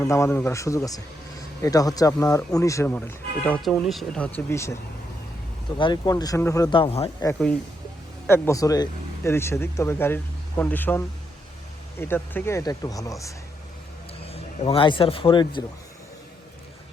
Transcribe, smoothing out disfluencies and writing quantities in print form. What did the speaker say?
দামাদামি করার সুযোগ আছে। এটা হচ্ছে আপনার 19-এর মডেল, এটা হচ্ছে 19, এটা হচ্ছে 20-এর। তো গাড়ির কন্ডিশনের উপরে দাম হয়, একই এক বছরে এদিক সেদিক, তবে গাড়ির কন্ডিশন এটার থেকে এটা একটু ভালো আছে। এবং আইসার 480।